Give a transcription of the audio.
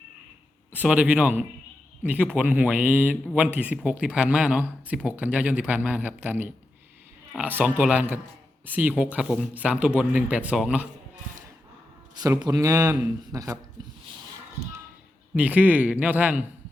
สวัสดีพี่น้อง นี่คือผลหวยวันที่ 16 ที่ผ่านมาเนาะ16 กันยายนที่ผ่านมานะครับ ตามนี้สองตัวล่างกับ46ครับผมสามตัวบน 182 เนาะสรุปผลงานนะครับ นี่คือแนวทาง